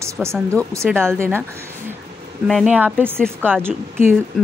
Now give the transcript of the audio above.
पसंद हो उसे डाल देना। मैंने यहाँ पे सिर्फ काजू की।